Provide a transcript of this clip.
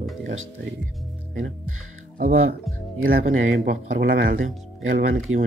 त्यस्तै, होइन? अब यसलाई पनि हामी फर्मुलामा हालिदिउँ। L1 Q।